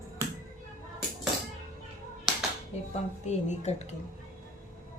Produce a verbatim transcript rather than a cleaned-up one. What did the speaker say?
हे पंक्ती मी कट केली.